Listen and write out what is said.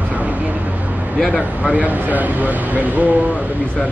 Dia ada varian bisa dibuat manhole atau bisa.